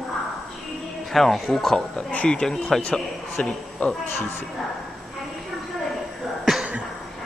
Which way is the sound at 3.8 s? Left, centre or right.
Left.